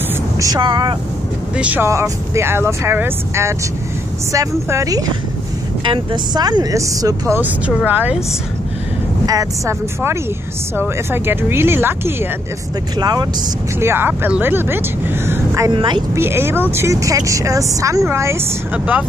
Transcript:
The shore of the Isle of Harris at 7:30, and the sun is supposed to rise at 7:40. So if I get really lucky and if the clouds clear up a little bit, I might be able to catch a sunrise above.